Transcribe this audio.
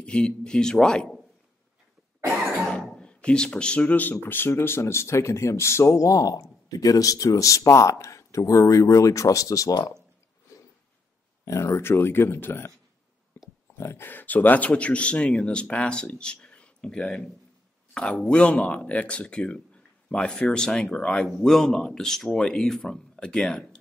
He's right. He's pursued us and pursued us, and it's taken him so long to get us to a spot to where we really trust his love and are truly given to him. Okay? So that's what you're seeing in this passage. Okay? I will not execute my fierce anger. I will not destroy Ephraim again.